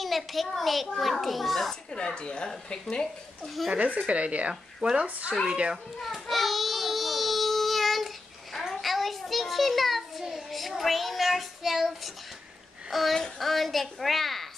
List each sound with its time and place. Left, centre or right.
0.0 s a child's voice: centre
1.9 s a woman's voice: centre
3.4 s a child's voice: centre
3.7 s a child's voice: right
6.0 s child singing: centre
12.9 s a child's voice: centre